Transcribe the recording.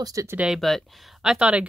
Post it today, but I thought I'd